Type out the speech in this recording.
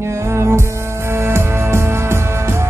And